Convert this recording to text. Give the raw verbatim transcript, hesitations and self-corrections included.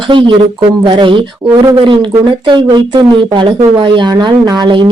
இருக்கும் வரை ஒருவரின் குணத்தை வைத்து நீ பழகுவாயானால் நாளை.